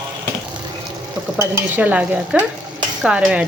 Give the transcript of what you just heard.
ఒక 10 నిమిషాలు ఆగాక కారం యాడ్.